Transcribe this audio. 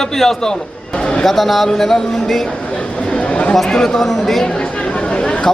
చేస్తా ఉన్నాం. గత 4 నెలల నుండి పస్తులతో నుండి.